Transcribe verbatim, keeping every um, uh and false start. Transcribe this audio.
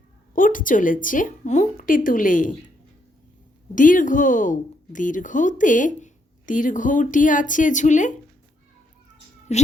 উঠ চলেছে মুখটি তুলে। দীর্ঘ, দীর্ঘতে দীর্ঘটি আছে ঝুলে।